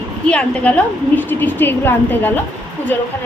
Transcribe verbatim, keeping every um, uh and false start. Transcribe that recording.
কি আনতে গেল, মিষ্টি টিষ্টি এগুলো আনতে গেল পুজোর ওখানে।